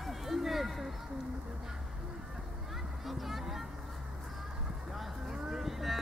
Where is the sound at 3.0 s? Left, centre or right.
Centre.